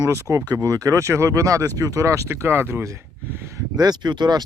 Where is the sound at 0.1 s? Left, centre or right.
Right.